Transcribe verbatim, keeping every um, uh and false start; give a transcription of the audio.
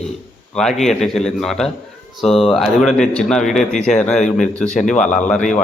రాఖీ కట్టేసి వెళ్ళింది అనమాట. సో అది కూడా నేను చిన్న వీడియో తీసేసాను, అది మీరు చూసేయండి. వాళ్ళ అల్లరి.